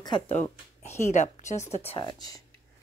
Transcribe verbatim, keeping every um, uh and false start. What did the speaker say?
Cut the heat up just a touch.